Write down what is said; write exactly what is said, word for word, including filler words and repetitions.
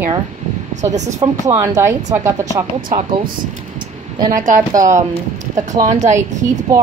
Here. So this is from Klondike. So I got the Choco Tacos. Then I got the, um, the Klondike Heath Bar.